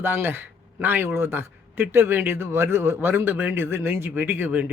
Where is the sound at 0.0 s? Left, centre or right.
Right.